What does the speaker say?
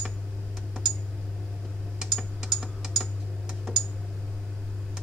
(no speech)